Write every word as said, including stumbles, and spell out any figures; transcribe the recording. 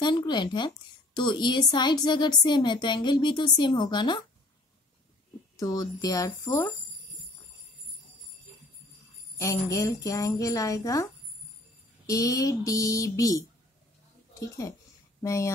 Congruent है, तो ये साइड्स अगर सेम है तो एंगल भी तो सेम होगा ना। तो देयरफॉर एंगल, क्या एंगल आएगा, A D B, ठीक है। मैं यहाँ।